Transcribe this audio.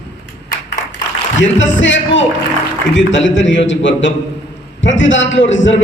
ఎంతసేపు ఇది దళిత నియోజకవర్గం, ప్రతి దాంట్లో రిజర్వేషన్.